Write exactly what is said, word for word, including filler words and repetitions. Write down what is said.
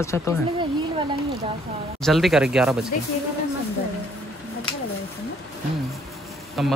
अच्छा तो है। इसमें से हील वाला ही है सारा। जल्दी कर, ग्यारह बज गए। देखिए कितना सुंदर है, अच्छा लगा इसमें। हम्म।